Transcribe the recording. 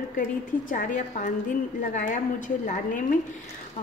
करी थी, 4 या 5 दिन लगाया मुझे लाने में।